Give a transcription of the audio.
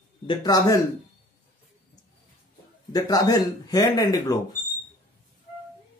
They travel hand and glove.